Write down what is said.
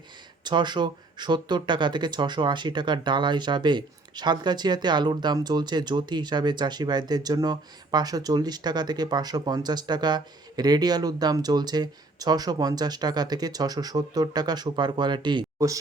670 টাকা থেকে 680 টাকা ডালা হিসাবে। সাতগাছিয়াতে আলুর দাম চলছে জ্যোতি হিসাবে চাষি ভাইদের জন্য 540 টাকা থেকে 550 টাকা। রেডি আলুর দাম চলছে 650 টাকা থেকে 670 টাকা সুপার কোয়ালিটি।